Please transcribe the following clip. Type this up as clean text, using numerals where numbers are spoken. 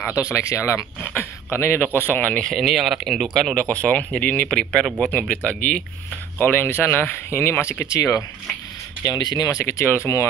Atau seleksi alam. Karena ini udah kosong kan nih. Ini yang rak indukan udah kosong. Jadi ini prepare buat ngebreed lagi. Kalau yang di sana ini masih kecil. Yang di sini masih kecil semua.